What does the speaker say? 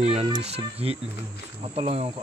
Yan sagi. Apalong jong.